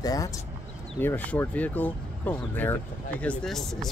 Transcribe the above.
That, and you have a short vehicle, go in there, because this is